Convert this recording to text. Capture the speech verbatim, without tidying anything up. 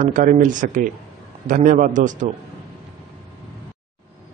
जानकारी मिल सके। धन्यवाद दोस्तों।